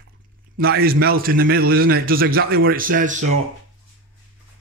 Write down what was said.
That is melt in the middle, isn't it? It does exactly what it says, so.